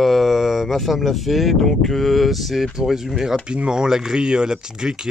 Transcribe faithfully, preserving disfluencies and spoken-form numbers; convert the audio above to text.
Euh, ma femme l'a fait, donc euh, c'est pour résumer rapidement la grille, euh, la petite grille qui